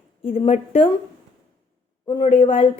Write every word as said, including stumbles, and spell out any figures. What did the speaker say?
இது மட்டும் உன்னுடைய வாழ்க்கை.